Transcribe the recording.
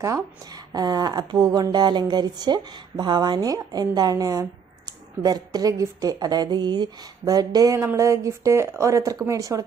പൂ കൊണ്ട് അലങ്കരിച്ച് ഭഗവാന് എന്താണ് ബർത്ത്ഡേ ഗിഫ്റ്റ്, അതായത് ഈ ബർത്ത്ഡേ നമ്മൾ ഗിഫ്റ്റ് ഓരോരുത്തർക്കും മേടിച്ചു.